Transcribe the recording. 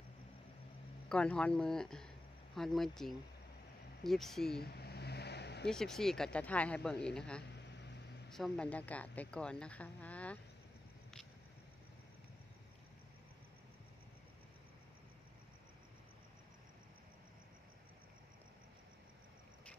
ก่อนฮอดมื้อ ฮอดมื้อจริง 24 ก็จะถ่ายให้เบิ่งอีกนะคะ ชมบรรยากาศไปก่อนนะคะ